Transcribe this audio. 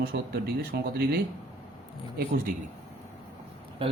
69 degree সমান কত degree? 21 degree.